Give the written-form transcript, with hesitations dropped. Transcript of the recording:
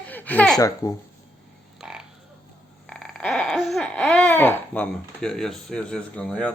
Mięsiaku. O, mamy. Jest glona. Ja.